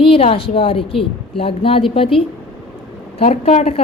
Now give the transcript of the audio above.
ఈ రాశి వారికి లగ్నాధిపతి కర్కాటక.